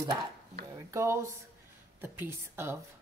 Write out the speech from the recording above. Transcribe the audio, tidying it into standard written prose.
That. There it goes, the piece of